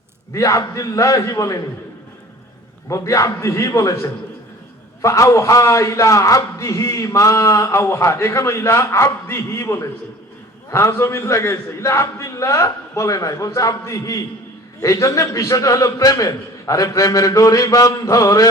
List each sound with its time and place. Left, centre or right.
0.3 s a man's voice: left
2.9 s a man's voice: left